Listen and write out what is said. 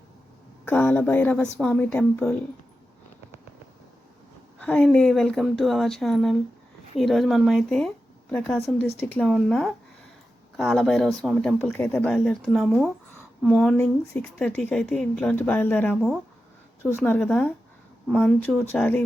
Kalabhairava Swamy temple. Hi అండి, welcome to our channel. ఈరోజు మనమైతే ప్రకాశం డిస్టిక్లో ఉన్న కాలభైరవ స్వామి టెంపుల్కి అయితే బయలుదేరుతున్నాము. మార్నింగ్ 6:30కి అయితే ఇంట్లోంచి బయలుదేరాము. చూస్తున్నారు కదా, మంచు చలి.